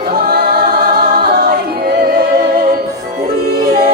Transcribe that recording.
Гріє.